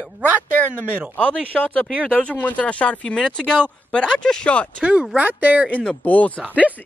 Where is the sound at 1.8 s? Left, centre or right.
Left.